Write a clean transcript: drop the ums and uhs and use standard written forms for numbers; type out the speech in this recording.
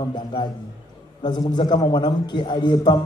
Mdangaji, tunazungumza kama mwanamke aliyepambana.